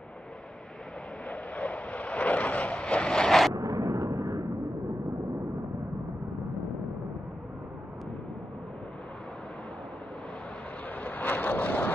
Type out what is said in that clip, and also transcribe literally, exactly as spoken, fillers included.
(no speech)